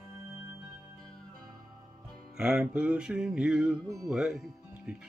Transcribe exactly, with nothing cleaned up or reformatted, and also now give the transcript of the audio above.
I'm pushing you away.